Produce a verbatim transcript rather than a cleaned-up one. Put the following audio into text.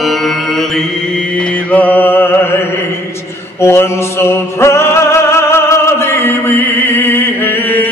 Early light, one so proudly we.